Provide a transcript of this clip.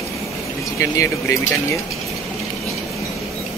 Chilli chicken নিয়ে একটু গ্রেভিটা নিয়ে।